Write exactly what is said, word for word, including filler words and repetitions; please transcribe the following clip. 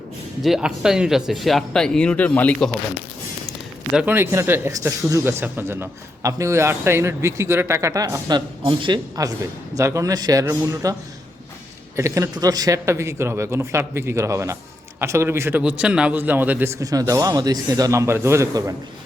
যে আটটা ইউনিট আছে, সে আটটা ইউনিটের মালিকও হবেন। যার কারণে এখানে একটা এক্সট্রা সুযোগ আছে আপনার জন্য। আপনি ওই আটটা ইউনিট বিক্রি করে টাকাটা আপনার অংশে আসবে, যার কারণে শেয়ারের মূল্যটা এটা এখানে টোটাল শেয়ারটা বিক্রি করা হবে, কোনো ফ্ল্যাট বিক্রি করা হবে না। আশা করি বিষয়টা বুঝছেন। না বুঝলে আমাদের ডিসক্রিপশনে দেওয়া, আমাদের স্ক্রিনে দেওয়া নাম্বারে যোগাযোগ করবেন।